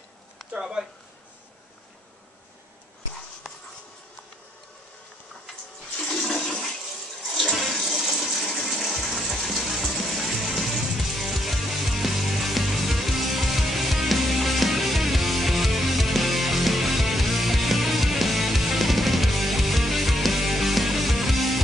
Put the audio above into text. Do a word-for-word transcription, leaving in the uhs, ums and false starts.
Ta-ra, bye.